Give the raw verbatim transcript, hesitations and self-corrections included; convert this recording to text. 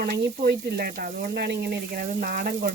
ഉണങ്ങിപ്പോയിട്ടില്ല കേട്ടോ, അതുകൊണ്ടാണ് ഇങ്ങനെ ഇരിക്കുന്നത്. നാടൻ.